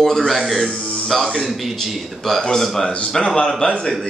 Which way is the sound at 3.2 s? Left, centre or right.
Left.